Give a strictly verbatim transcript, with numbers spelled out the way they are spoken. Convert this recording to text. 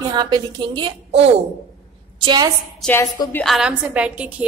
यहाँ पे लिखेंगे ओ। चेस, चेस को भी आराम से बैठ के खेल।